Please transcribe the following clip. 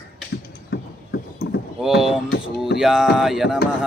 ఓం సూర్యాయ నమః.